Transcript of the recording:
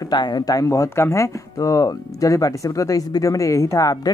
Time बहुत कम है, तो जल्दी पार्टिसिपेट करो। तो इस वीडियो में यही था अपडेट।